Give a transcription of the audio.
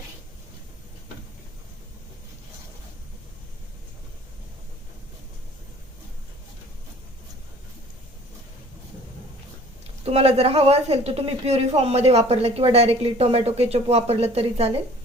तुम्हाला जर हवं असेल तर तुम्ही प्युरी फॉर्ममध्ये वापरलं किंवा directly tomato ketchup वापरलं तरी चालेल.